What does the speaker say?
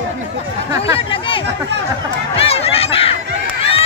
Uyod lagi. Ay, wala na.